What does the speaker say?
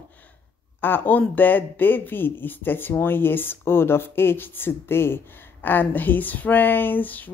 Our own dad David is 31 years old of age today, and his friends,